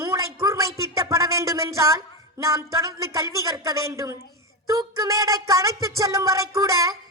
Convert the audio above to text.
மூளை கூர்மை தீட்டப்பட வேண்டும் என்றால் நாம் தொடர்ந்து கல்வி கற்க வேண்டும். தூக்கு மேடைக்கு அழைத்துச் செல்லும் வரை கூட.